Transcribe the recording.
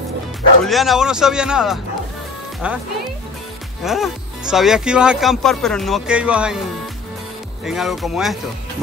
Juliana, vos no sabías nada. ¿Ah? ¿Ah? Sabías que ibas a acampar, pero no que ibas en algo como esto.